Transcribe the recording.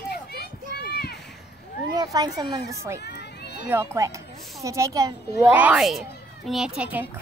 We need to find someone to sleep real quick. To take a rest, Why? We need to take a